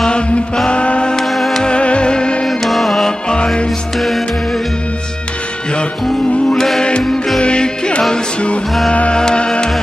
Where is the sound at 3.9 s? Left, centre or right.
Centre.